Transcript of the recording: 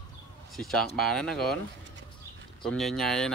ស៊ីចង់បានណាកូនកុំញ៉ៃញ៉ៃ។